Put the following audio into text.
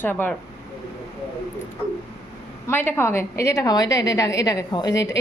আবার মা এটা খাও আগে, এই যে এটা খাও, এটা এটা এটা এটাকে খাও, এই যে।